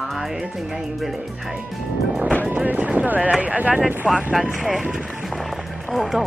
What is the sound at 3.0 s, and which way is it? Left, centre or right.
Speech, right.